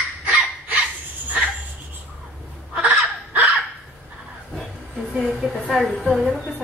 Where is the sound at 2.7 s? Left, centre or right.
Right.